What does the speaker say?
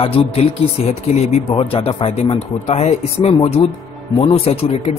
काजू दिल की सेहत के लिए भी बहुत ज्यादा फायदेमंद होता है। इसमें मौजूद मोनोसैचुरेटेड